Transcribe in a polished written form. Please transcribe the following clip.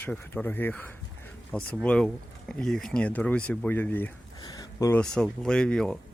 Дорогих, особливо їхні друзі бойові, були особливо.